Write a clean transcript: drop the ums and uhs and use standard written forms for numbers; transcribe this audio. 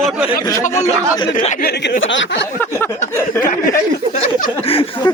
সবল।